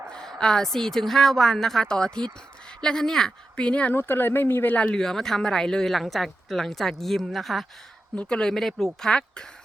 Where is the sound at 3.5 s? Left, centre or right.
Left.